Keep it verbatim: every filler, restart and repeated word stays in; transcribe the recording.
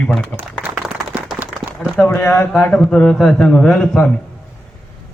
வணக்கம். அடுத்தபடியாக காட்டுப்புத்தூர் விவசாய சங்கம் வேலுசாமி.